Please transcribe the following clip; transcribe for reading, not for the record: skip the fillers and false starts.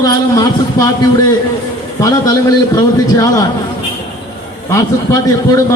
കാലം മാർക്സിസ്റ്റ് പാർട്ടിയുടെ പല തലങ്ങളിൽ പ്രവർത്തിച്ച ആളാണ്. മാർക്സിസ്റ്റ് പാർട്ടി എപ്പോഴും.